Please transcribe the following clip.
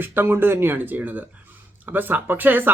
ഇഷ്ടം കൊണ്ട് തന്നെയാണ് ചെയ്യണത്. അപ്പം പക്ഷേ.